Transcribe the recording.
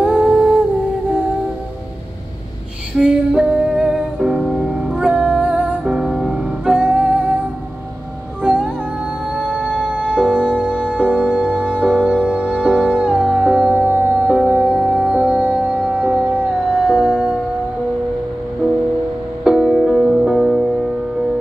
Je suis.